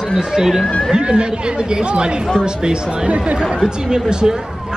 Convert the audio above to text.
In the stadium, you can head in the gates by the first baseline. The team members here.